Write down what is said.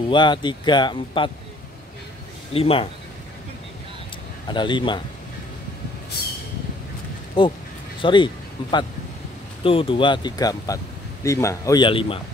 2, 3, 4, 5. Ada 5. Oh, sorry, 4. 1, 2, 3, 4, 5. Oh ya, 5.